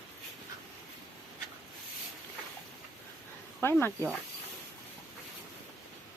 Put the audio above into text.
ควายมักหยอก